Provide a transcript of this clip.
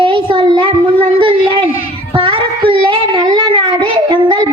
சொல்ல முன்வந்துள்ளேன். பாருக்குள்ளே நல்ல நாடு எங்கள்.